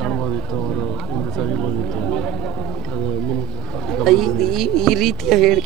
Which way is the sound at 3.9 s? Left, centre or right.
Centre.